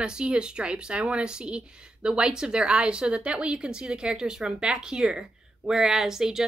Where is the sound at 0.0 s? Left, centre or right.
Centre.